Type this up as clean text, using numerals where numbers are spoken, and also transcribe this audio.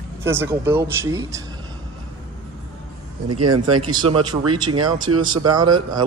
Physical build sheet. And again, thank you so much for reaching out to us about it. I